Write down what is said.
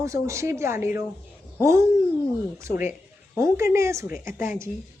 ဆုံးရှင်းပြနေတော့ဝုန်းဆိုတဲ့ဝုန်းကနေဆိုတဲ့အသံကြီး။